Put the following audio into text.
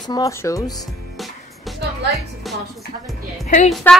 Marshalls. You've got loads of Marshalls, haven't you? Who's that?